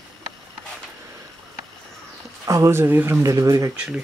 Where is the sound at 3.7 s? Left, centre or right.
Centre.